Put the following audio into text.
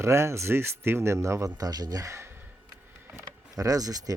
Резистивне навантаження. Резистивне.